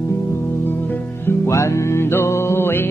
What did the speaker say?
Cuando.